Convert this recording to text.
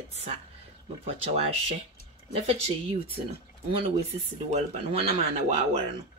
Ta mepɔkyɛw ahwɛ na fa kyerɛ youth no, hɔn a woesisi do wɔreba no, hɔn ama na wɔawar no.